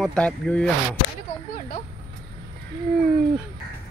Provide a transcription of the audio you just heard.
Tep yui hả?